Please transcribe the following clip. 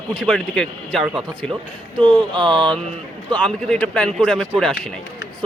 কুঠিবাড়ির দিকে যাওয়ার কথা ছিল। তো আমি কিন্তু এটা প্ল্যান করে আমি পরে আসি নাই।